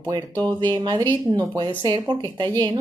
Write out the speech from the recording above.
Aeropuerto de Madrid no puede ser porque está lleno.